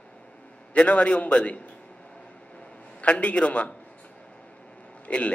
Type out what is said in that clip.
ஜனவரி 9 கண்டிக்கிறோமா? இல்லை.